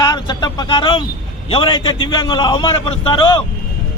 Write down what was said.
చట్టం ప్రకారం ఎవరైతే దివ్యాంగులు అవమానపరుస్తారో.